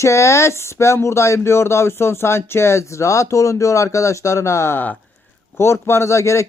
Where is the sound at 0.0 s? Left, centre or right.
Left.